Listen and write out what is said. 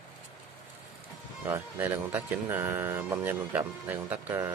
Rồi đây là công tắc chỉnh bấm nhanh bấm chậm, đây công tắc.